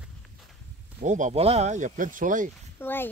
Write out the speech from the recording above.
Bon, bah voilà, hein, il y a plein de soleil. Ouais.